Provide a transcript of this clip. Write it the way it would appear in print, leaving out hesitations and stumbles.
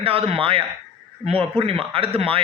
ரெண்டாவது மாயா, பூர்ணிமா, அடுத்து மாயா.